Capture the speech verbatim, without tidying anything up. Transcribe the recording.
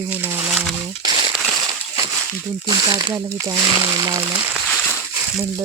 घेऊन आला आणि दोन तीन तास झालं इथं आम्ही लावला. म्हणलं.